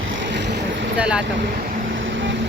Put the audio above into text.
चला आता मग.